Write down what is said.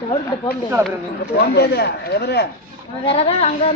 அவர்கிட்ட போக முடியாது. வேற ஏதாவது அங்க.